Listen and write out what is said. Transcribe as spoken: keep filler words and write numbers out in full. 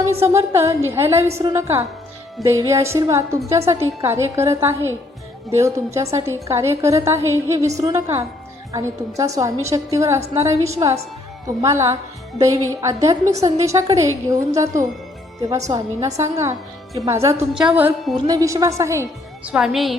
समर्थ लिहायला विसरू नका. दैवी आशीर्वाद तुमच्यासाठी कार्य करत आहे. देव तुमच्यासाठी कार्य करत आहे हे विसरू नका आणि तुमचा स्वामी शक्तीवर असणारा विश्वास तुम्हाला दैवी आध्यात्मिक संदेशाकडे घेऊन जातो. तेव्हा स्वामींना सांगा की माझा तुमच्यावर पूर्ण विश्वास आहे स्वामी.